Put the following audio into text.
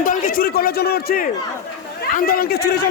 আন্দোলনকে চুরি করার জন্য করছি, আন্দোলনকে চুরি।